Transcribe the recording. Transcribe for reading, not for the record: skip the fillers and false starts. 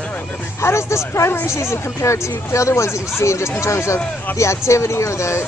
How does this primary season compare to the other ones that you've seen, just in terms of the activity or the